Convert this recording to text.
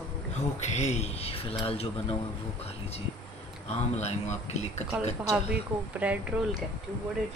Okay, फिलहाल जो बना हुआ है वो खा लीजिए। आम लाई हूँ आपके लिए कल भाभी को ब्रेड रोल कहती हूँ, बड़े।